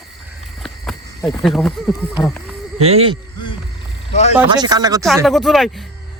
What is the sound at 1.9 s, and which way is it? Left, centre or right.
Speech, centre.